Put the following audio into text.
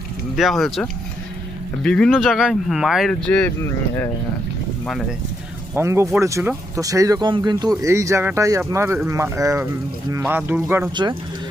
দেওয়া হয়েছে। বিভিন্ন জায়গায় মায়ের যে মানে অঙ্গ পড়েছিল, তো সেই রকম কিন্তু এই জায়গাটাই আপনার মা দুর্গার হচ্ছে।